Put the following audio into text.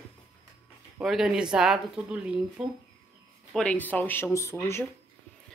Organizado, tudo limpo. Porém, só o chão sujo.